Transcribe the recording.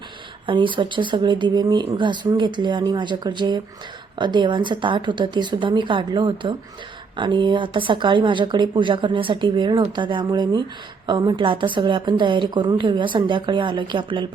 आणि स्वच्छ सगळे दिवे मी घासून घेतले आणि माझ्याकडे जे देवांचं ताट होतं ते सुद्धा मी काढलं होतं. आणि आता सकाळी माझ्याकडे पूजा करण्यासाठी वेळ नव्हता, त्यामुळे मी म्हटलं आता सगळे आपण तयारी करून ठेवूया, संध्याकाळी आलं की आपल्याला.